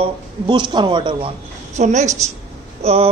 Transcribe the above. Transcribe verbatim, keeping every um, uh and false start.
boost converter one. So next uh,